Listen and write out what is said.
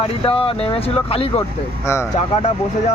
গাড়িটা নেমেছিল খালি করতে, হ্যাঁ। চাকাটা বসে যাওয়ার।